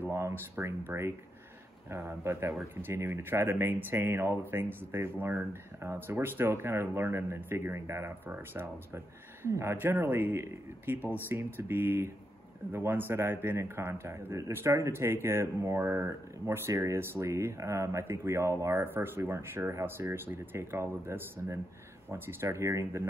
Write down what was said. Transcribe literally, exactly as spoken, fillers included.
Long spring break, uh, but that we're continuing to try to maintain all the things that they've learned. Uh, so we're still kind of learning and figuring that out for ourselves. But Hmm. uh, generally, people seem to be, the ones that I've been in contact with, they're, they're starting to take it more, more seriously. Um, I think we all are. At first, we weren't sure how seriously to take all of this. And then once you start hearing the